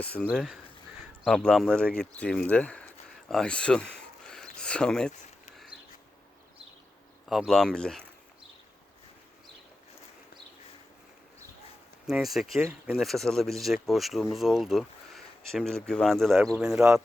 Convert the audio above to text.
Ablamlara gittiğimde Aysun, Samet, ablam bile. Neyse ki bir nefes alabilecek boşluğumuz oldu. Şimdilik güvendeler. Bu beni rahat.